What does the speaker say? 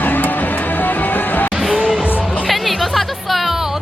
팬이 이거 사줬어요.